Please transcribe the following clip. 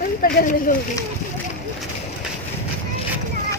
Ang tagal na.